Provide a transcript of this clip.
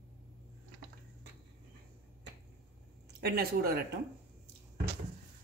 எண்ணெய் சூடு வரட்டும்.